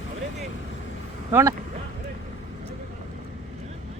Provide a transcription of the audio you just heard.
വേണ്ട.